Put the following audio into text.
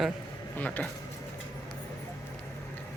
ওনাটা।